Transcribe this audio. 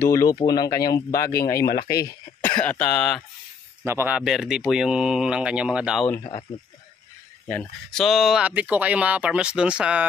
Dulo po ng kanyang baging ay malaki at napaka-verde po yung ng kanyang mga dahon at yan. So update ko kayo mga farmers doon sa